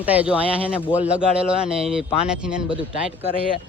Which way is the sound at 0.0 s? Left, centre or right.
Centre.